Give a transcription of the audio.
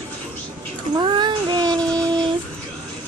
Come on, Granny.